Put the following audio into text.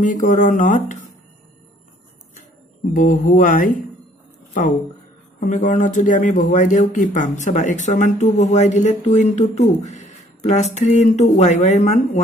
সমীকৰণত বহুৱাই পাওঁ। সমীকৰণত যদি আমি বহুৱাই দিওঁ, কি পাম চাবা। এক্সৰ মান 2 বহুৱাই দিলে 2 into 2 plus 3 into y, ৱাইৰ মান।